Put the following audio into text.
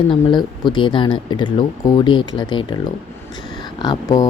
നമ്മൾ പുതിയതാണ് ഇടുള്ളൂ, കോടിയായിട്ടുള്ളതേ ഇടുള്ളൂ. അപ്പോൾ.